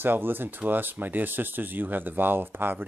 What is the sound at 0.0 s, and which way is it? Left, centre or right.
Speech, right.